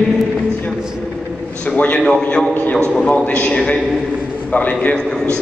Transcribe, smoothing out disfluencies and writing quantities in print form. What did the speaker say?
Ce Moyen-Orient qui est en ce moment déchiré par les guerres que vous